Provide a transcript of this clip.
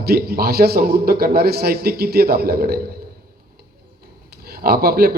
भाषा समृद्ध करणारे साहित्यिक किती आहेत आपल्याकडे? आपापल्या.